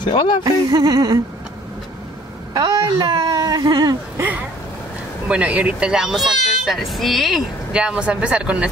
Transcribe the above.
Hola, Faye. Hola. Bueno, y ahorita ya vamos a empezar. Sí, ya vamos a empezar con